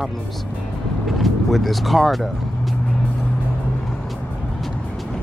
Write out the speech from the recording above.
Problems with this car though.